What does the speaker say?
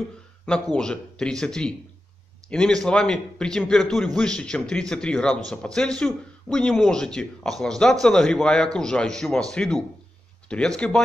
на коже 33. Иными словами, при температуре выше, чем 33 градуса по Цельсию, вы не можете охлаждаться, нагревая окружающую вас среду. В турецкой бане